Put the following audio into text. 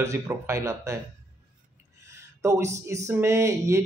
Allergy profile आता है। तो इसमें ये।